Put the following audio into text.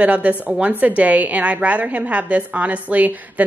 Of this once a day, and I'd rather him have this honestly than